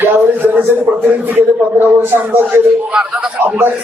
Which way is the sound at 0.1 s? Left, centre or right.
Right.